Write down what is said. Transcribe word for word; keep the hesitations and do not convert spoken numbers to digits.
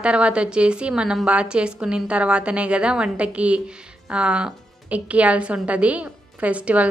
తర్వాత వచ్చేసి మనం బాగా చేసుకున్న తర్వాతనే కదా వంటకి ఎక్కియాల్సి ఉంటుంది ఫెస్టివల్.